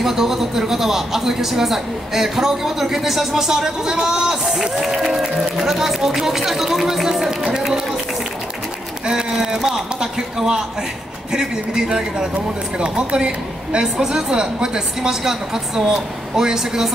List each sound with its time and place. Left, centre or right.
0.0 s a man's voice: centre
7.2 s chatter: centre
9.0 s a sound: centre
9.7 s a man's voice: centre